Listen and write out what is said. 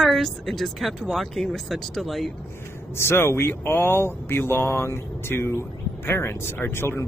And just kept walking with such delight. So we all belong to parents. Our children